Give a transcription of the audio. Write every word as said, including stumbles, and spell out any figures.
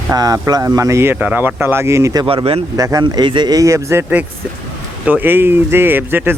মানে ইয়েটা রাবারটা লাগিয়ে নিতে পারবেন। দেখেন এই যে এই এফজেড এক্স, তো এই যে এফজেড।